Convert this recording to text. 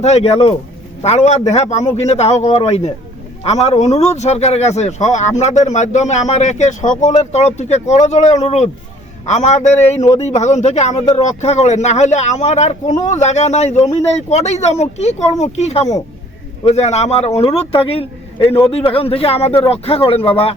কোথায় গেল তারও আর দেখা পামো কিনে তাও কবার পাই না। আমার অনুরোধ সরকারের কাছে, আপনাদের মাধ্যমে আমার একে সকলের তরফ থেকে করজোড়ে অনুরোধ, আমাদের এই নদী ভাঙন থেকে আমাদের রক্ষা করেন, না হলে আমার আর কোনো জায়গা নাই, জমি নেই, কটেই যাবো, কী করবো, কী খামো, বুঝলেন? আমার অনুরোধ থাকিল এই নদী ভাঙন থেকে আমাদের রক্ষা করেন বাবা।